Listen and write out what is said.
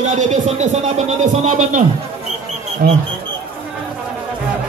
Gade, desann, desann a bann nan, desann a bann nan. Ah.